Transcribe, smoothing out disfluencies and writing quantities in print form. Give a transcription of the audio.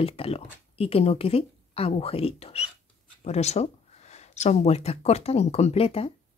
El talón y que no quede agujeritos. Por eso son vueltas cortas, incompletas.